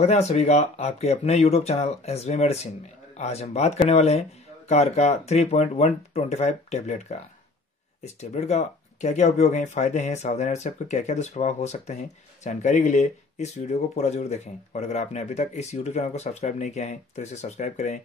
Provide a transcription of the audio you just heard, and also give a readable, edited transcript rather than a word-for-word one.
स्वागत है आप सभी का आपके अपने YouTube channel SB medicine में। आज हम बात करने वाले हैं कार का 3.125 टेबलेट का। इस टेबलेट का क्या क्या उपयोग है, फायदे हैं, सावधानी से आपको क्या क्या दुष्प्रभाव हो सकते हैं, जानकारी के लिए इस वीडियो को पूरा जरूर देखें। और अगर आपने अभी तक इस यूट्यूब चैनल को सब्सक्राइब नहीं किया है तो इसे सब्सक्राइब करें।